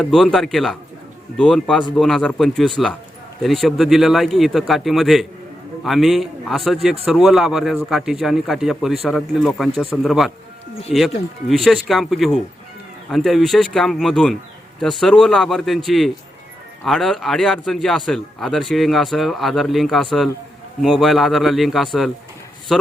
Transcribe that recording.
2 तारखेला 2/5/2025ला त्यांनी शब्द दिलेला आहे की इथं काटीमध्ये आम्ही असंच एक सर्व लाभार्थ्याचं काठीच्या आणि काठीच्या परिसरातील लोकांच्या संदर्भात एक विशेष कॅम्प घेऊ आणि त्या विशेष कॅम्पमधून त्या सर्व लाभार्थ्यांची अडीअडचण जी असेल, आधार शिडिंग असेल, आधार लिंक असेल, मोबाईल आधारला लिंक असेल. सर्व.